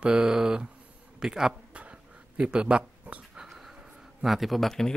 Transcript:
Pick up tipe bak. Nah, tipe bak ini.